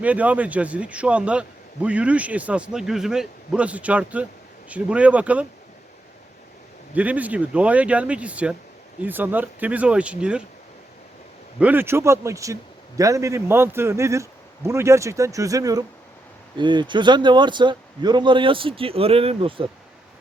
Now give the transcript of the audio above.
Devam edeceğiz dedik. Şu anda bu yürüyüş esnasında gözüme burası çarptı. Şimdi buraya bakalım. Dediğimiz gibi doğaya gelmek isteyen insanlar temiz hava için gelir. Böyle çöp atmak için gelmenin mantığı nedir? Bunu gerçekten çözemiyorum. Çözen de varsa yorumlara yazsın ki öğrenelim dostlar.